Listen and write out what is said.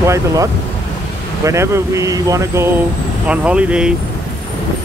Quite a lot. Whenever we want to go on holiday.